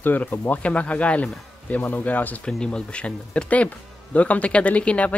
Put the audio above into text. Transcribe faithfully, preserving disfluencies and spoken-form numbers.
Ir pamokėme, ką galime. Tai, manau, geriausias sprendimas bus šiandien. Ir taip, daug kam tokie dalykai nepatinka.